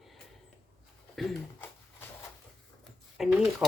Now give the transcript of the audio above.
อันนี้ขอ